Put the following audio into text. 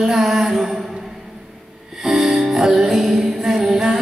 Light on. I leave that light.